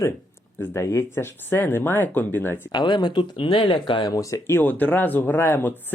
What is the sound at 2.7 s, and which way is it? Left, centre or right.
Speech, left.